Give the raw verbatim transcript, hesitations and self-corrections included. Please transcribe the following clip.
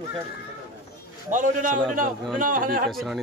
सलाह के बी कैसरानी।